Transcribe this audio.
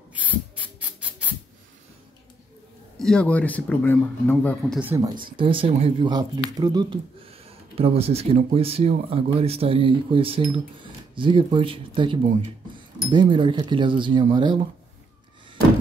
E agora esse problema não vai acontecer mais. Então esse é um review rápido de produto. Para vocês que não conheciam, agora estarem aí conhecendo Zigput Tekbond. Bem melhor que aquele azulzinho e amarelo.